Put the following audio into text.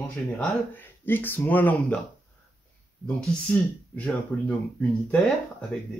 En général, x moins lambda. Donc ici, j'ai un polynôme unitaire avec des